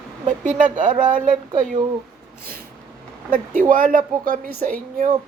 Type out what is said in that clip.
May pinag-aralan kayo. Nagtiwala po kami sa inyo.